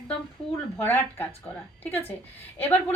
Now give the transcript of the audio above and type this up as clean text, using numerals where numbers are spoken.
একদম ফুল ভরাট কাজ করা, ঠিক আছে। এবার।